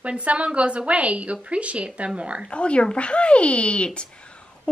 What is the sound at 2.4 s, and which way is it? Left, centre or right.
Speech, left.